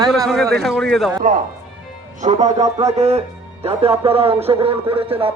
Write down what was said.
সঙ্গে দেখা করিয়ে দাও। শোভাযাত্রাকে যাতে আপনারা অংশগ্রহণ করেছেন।